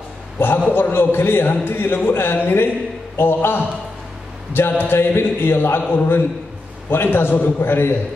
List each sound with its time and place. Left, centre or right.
0.4 s a man's voice: left